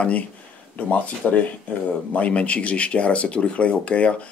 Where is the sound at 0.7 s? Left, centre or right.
Left.